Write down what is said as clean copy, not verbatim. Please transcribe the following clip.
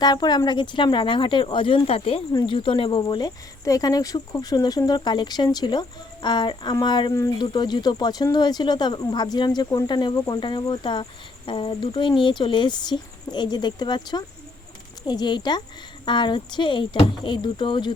তারপর আমরা গেছিলাম রানাঘাটের অজন্তাতে জুতো নেব বলে। তো এখানে খুব সুন্দর সুন্দর কালেকশন ছিল। আর আমার দুটো জুতো পছন্দ হয়েছিল, তা ভাবছিলাম যে কোনটা নেব কোনটা নেব, তা দুটোই নিয়ে চলে এসেছি। এই যে দেখতে পাচ্ছ, এই যে এইটা আর হচ্ছে এইটা, এই দুটো জুতো।